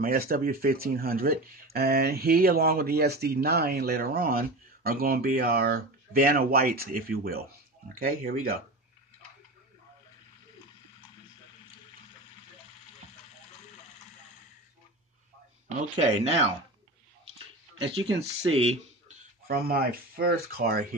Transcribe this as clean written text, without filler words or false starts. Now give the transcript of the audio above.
My SW1500, and he, along with the SD9 later on, are going to be our Vanna White, if you will. Okay, here we go. Okay, now, as you can see from my first car